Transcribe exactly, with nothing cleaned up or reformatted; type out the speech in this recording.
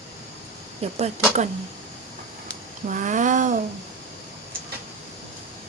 เดี๋ยวเปิดดูก่อน ว้าว